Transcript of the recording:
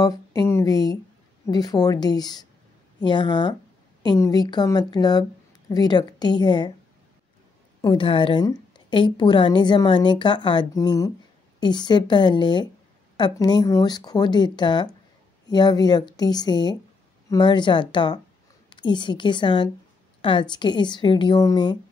Of envy before this. यहाँ इन्वी का मतलब विरक्ति है। उदाहरण, एक पुराने ज़माने का आदमी इससे पहले अपने होश खो देता या विरक्ति से मर जाता। इसी के साथ आज के इस वीडियो में।